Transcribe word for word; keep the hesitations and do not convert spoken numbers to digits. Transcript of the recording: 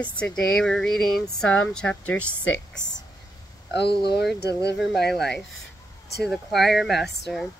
Today we're reading Psalm chapter six. O Lord, deliver my life. To the choir master.